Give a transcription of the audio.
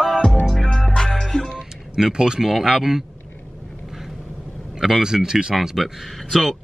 New Post Malone album. I've only listened to 2 songs, but so.